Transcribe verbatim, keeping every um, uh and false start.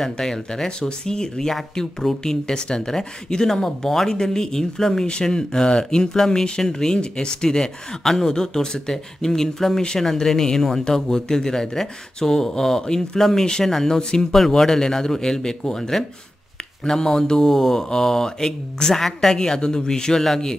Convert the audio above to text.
ಅಂತ ಹೇಳ್ತಾರೆ. So C reactive protein test ಅಂತಾರೆ. ಇದು ನಮ್ಮ ಬಾಡಿದಲ್ಲಿ inflammation inflammation range ಎಷ್ಟಿದೆ ಅನ್ನೋದು ತೋರಿಸುತ್ತೆ. ನಿಮ್ಗೆ ಇನ್ಫ್ಲಮೇಷನ್ ಅಂದ್ರೇ ಏನು ಅಂತ ಗೊತ್ತಿಲ್ದಿರ ಇದ್ದರೆ, ಸೊ ಇನ್ಫ್ಲಮೇಷನ್ ಅನ್ನೋ ಸಿಂಪಲ್ ವರ್ಡಲ್ಲಿ ಏನಾದರೂ ಹೇಳ್ಬೇಕು ಅಂದರೆ, ನಮ್ಮ ಒಂದು ಎಕ್ಸಾಕ್ಟಾಗಿ ಅದೊಂದು ವಿಜುವಲ್ ಆಗಿ.